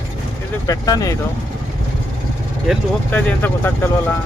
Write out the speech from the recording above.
ಇದು ಬೆಟ್ಟನೇ ಇದು. ಎಲ್ಲಿ ಹೋಗ್ತಾ ಇದೆ ಅಂತ ಗೊತ್ತಾಗ್ತಲ್ವಲ್ಲ.